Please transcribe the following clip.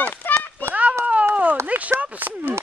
Bravo! Nicht schubsen!